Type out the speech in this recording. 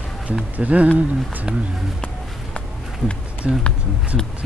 Dun, dun, dun, dun, dun, dun, dun, dun.